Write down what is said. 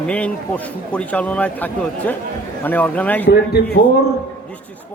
Main সুপরিচালনায় থাকে হচ্ছে মানে অর্গানাইজ 24 ডিস্ট্রিক্ট।